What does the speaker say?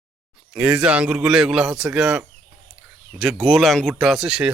এই যে আঙ্গুরগুলো, এগুলো হচ্ছে গিয়া যে গোল আঙ্গুরটা আছে সেই।